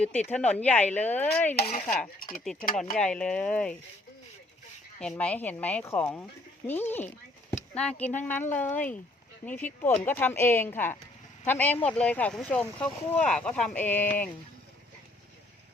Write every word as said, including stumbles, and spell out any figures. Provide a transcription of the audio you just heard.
อยู่ติดถนนใหญ่เลยนี่นี่ค่ะ อยู่ติดถนนใหญ่เลย เห็นไหมเห็นไหมของนี่ น่ากินทั้งนั้นเลย นี่พริกป่นก็ทำเองค่ะทำเองหมดเลยค่ะคุณผู้ชมข้าวคั่วก็ทำเอง